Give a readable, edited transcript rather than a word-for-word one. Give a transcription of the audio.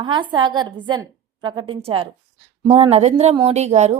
Mahasagar vision ప్రకటించారు. మన నరేంద్ర మోడీ గారు.